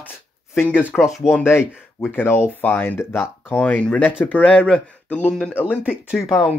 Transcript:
Fingers crossed one day we can all find that coin. Reneta Pereira, the London Olympic £2